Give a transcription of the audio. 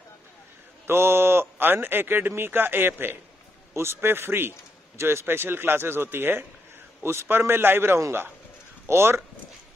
तो अनअकैडमी का ऐप है, उस पर फ्री जो स्पेशल क्लासेस होती है उस पर मैं लाइव रहूंगा। और।